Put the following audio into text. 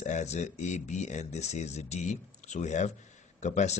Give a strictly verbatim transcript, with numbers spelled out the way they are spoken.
As A, B, and this is D. So we have capacitance.